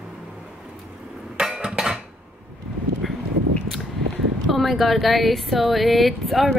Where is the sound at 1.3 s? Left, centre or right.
Centre.